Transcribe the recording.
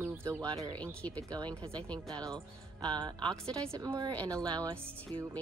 Move the water and keep it going, because I think that'll oxidize it more and allow us to